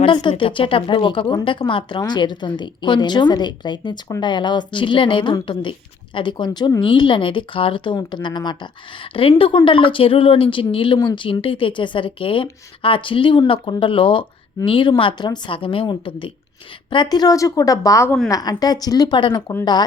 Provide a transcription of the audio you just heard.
కుండలతో తెచ్చేటప్పుడు ఒక కుండకు మాత్రం చేరుతుంది. కొంచెం సరే ప్రయత్నించకుండా ఎలా వస్తుంది? చిల్లు అనేది ఉంటుంది. అది కొంచెం నీళ్ళు అనేది కారుతూ ఉంటుందన్నమాట. రెండు కుండల్లో చెరువులో నుంచి నీళ్లు ముంచి ఇంటికి తెచ్చేసరికి ఆ చిల్లి ఉన్న కుండలో నీరు మాత్రం సగమే ఉంటుంది. ప్రతిరోజు కూడా బాగున్న అంటే ఆ చిల్లి పడని కుండ.